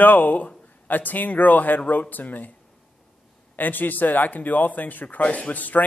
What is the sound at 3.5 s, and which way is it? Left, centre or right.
A man's voice, left.